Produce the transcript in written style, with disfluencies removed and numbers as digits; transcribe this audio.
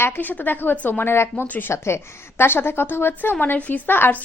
একই সাথে দেখা হয়েছে ওমানের এক মন্ত্রীর সাথে। তার সাথে কথা হয়েছে ওমানের ভিসা আর।